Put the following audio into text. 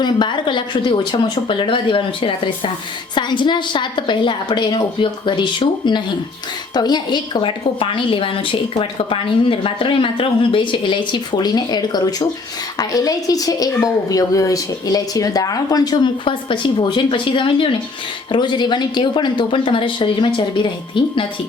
12 કલાક સુધી ઓછામાં ઓછું પલળવા દેવાનું છે. રાત્રે સાંજના 7 પહેલાં આપણે એનો ઉપયોગ કરીશું નહીં. તો અહીંયા એક વાટકો પાણી લેવાનું છે. એક વાટકો પાણીની અંદર માત્ર ને માત્ર હું બે જ એલાયચી ફોલીને એડ કરું છું. આ એલાયચી છે એ બહુ ઉપયોગી હોય છે. એલાયચીનો દાણો પણ જો મુખવાસ પછી, ભોજન પછી તમે લ્યો ને, રોજ લેવાની ટેવ પડે ને, તો પણ તમારા શરીરમાં ચરબી રહેતી નથી.